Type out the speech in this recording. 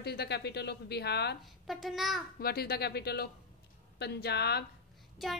What is the capital of Bihar? Patna. What is the capital of Punjab?